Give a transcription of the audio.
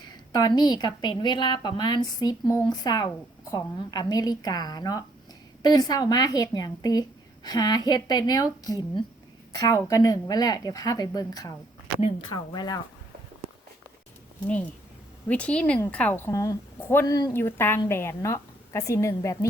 ตอนนี้ก็เป็นเวลาประมาณ 10 โมงเช้าของอเมริกาเนาะ ตื่นเช้ามาเฮ็ดหยังติ หาเฮ็ดแต่แนวกิน ข้าวก็นึ่งไว้แล้ว เดี๋ยวพาไปเบิ่งข้าว นึ่งข้าวไว้แล้ว นี่ วิธีนึ่งข้าวของคนอยู่ต่างแดนเนาะ ก็สินึ่งแบบนี้